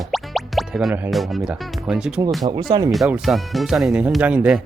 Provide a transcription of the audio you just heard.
퇴근을 하려고 합니다. 건식청소차 울산입니다. 울산에 있는 현장인데.